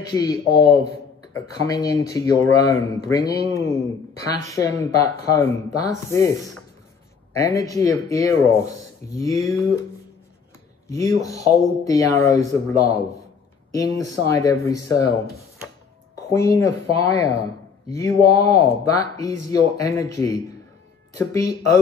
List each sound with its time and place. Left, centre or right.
0.1 s speech: centre
11.1 s speech: centre